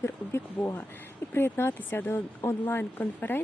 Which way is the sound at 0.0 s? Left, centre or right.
Left.